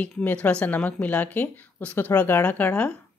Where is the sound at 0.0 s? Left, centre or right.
Left.